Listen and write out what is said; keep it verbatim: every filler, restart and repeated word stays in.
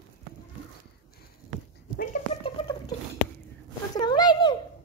Cepat, cepat, cepat, cepat. Sudah mulai nih.